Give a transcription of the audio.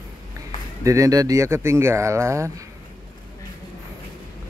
Dede dia ketinggalan.